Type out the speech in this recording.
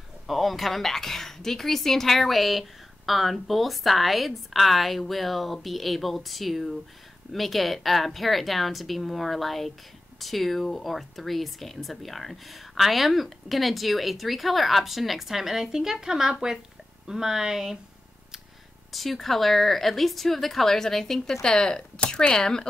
Oh, I'm coming back. Decrease the entire way on both sides, I will be able to make it, pare it down to be more like 2 or 3 skeins of yarn. I am gonna do a 3-color option next time, and I think I've come up with my 2 color, at least 2 of the colors, and I think that the trim,